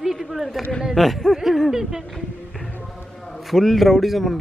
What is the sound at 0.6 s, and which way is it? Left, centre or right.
Speech, left.